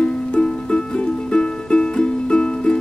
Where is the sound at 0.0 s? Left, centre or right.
Left.